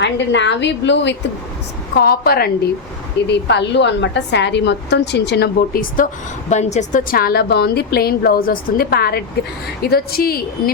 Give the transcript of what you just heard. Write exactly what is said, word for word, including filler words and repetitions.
And navy blue with copper అండి. ఇది పళ్ళు అనమాట. శారీ మొత్తం చిన్న చిన్న బోటీస్తో, బంచెస్తో చాలా బాగుంది. ప్లెయిన్ బ్లౌజ్ వస్తుంది. ప్యారెట్ ఇది వచ్చి.